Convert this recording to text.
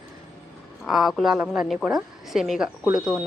ఆకులు అలములు అన్నీ కూడా సెమీగా కుళ్ళుతూ.